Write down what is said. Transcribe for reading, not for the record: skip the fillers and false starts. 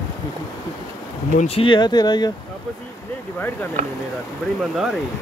منشی ہے تیرا ہی ہے۔ آپس ہی نہیں، ڈیوائیڈ کر لینے نے رات، بڑی ایماندار ہے۔